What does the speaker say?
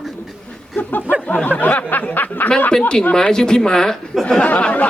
แม่งเป็นกิ่งไม้ชื่อพี่ม้า